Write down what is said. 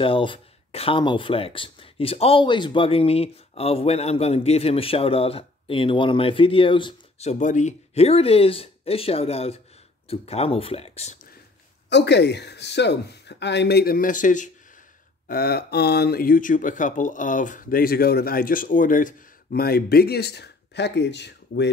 Camouflex. He's always bugging me of when I'm gonna give him a shout out in one of my videos. So buddy, here it is, a shout out to Camouflex. Okay, so I made a message on YouTube a couple of days ago that I just ordered my biggest package.